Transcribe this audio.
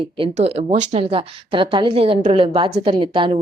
ఎంతో ఎమోషనల్గా తన తల్లిదండ్రుల బాధ్యతల్ని తాను.